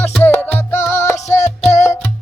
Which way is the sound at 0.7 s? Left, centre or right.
Left.